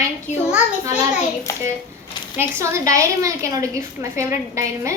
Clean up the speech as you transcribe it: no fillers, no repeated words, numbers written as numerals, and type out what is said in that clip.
Thank you. சும்மா mistake நல்லா இருக்கு கிஃப்ட்டு. நெக்ஸ்ட் வந்து டைரி மில்க், என்னோட gift, my favourite Dairy Milk.